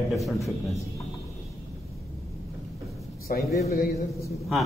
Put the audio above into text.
Different frequency. Sine wave لگائی ہے سر تسیں؟ ہاں۔